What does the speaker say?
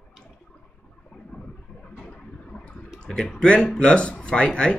Okay, 12 plus 5i.